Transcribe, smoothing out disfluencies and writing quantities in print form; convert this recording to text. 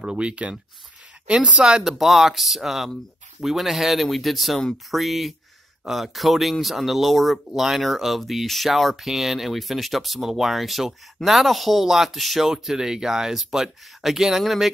The weekend. Inside the box, we went ahead and we did some pre coatings on the lower liner of the shower pan, and we finished up some of the wiring. So not a whole lot to show today, guys, but again, I'm going to make